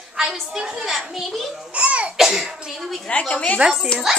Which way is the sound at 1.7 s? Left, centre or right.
Right.